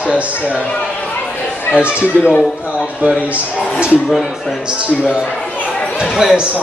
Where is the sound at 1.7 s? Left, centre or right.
Right.